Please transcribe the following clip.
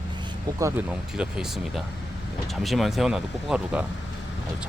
꽃가루 너무 뒤덮여 있습니다. 뭐 잠시만 세워놔도 꽃가루가 아주.